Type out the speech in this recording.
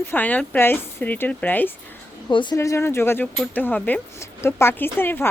Final price, retail price, হোলসেলের জন্য যোগাযোগ করতে হবে। তো পাকিস্তানি।